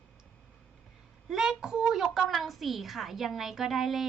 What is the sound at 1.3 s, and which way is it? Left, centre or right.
A child's voice, centre.